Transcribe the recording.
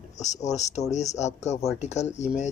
और स्टोरीज आपका vertical image.